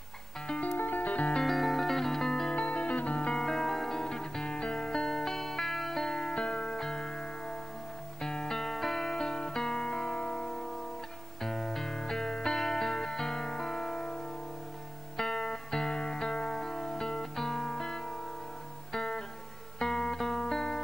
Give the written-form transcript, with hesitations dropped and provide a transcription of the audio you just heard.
(no speech)